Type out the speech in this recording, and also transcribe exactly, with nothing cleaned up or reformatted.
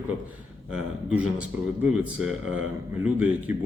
Е, Дуже несправедливий, це е, люди, які